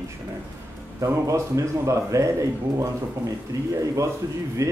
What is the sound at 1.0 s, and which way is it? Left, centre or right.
Speech, right.